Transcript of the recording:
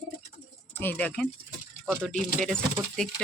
এই দেখেন কত ডিম পেরেছে প্রত্যেকটা।